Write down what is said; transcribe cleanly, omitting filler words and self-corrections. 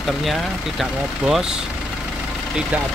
Tidak ngobos, tidak.